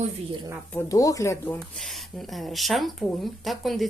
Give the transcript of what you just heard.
Вірна по догляду шампунь та кондиціонер.